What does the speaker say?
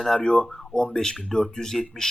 Senaryo 15.470.